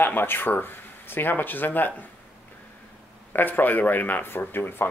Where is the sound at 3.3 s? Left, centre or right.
Left.